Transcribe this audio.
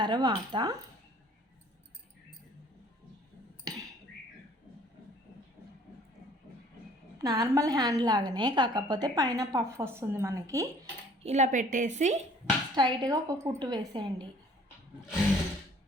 తర్వాత normal hand లాగానే, కాకపోతే పైన పఫ్ వస్తుంది మనకి. ఇలా పెట్టేసి స్ట్రైట్గా ఒక కుట్టు వేసేయండి.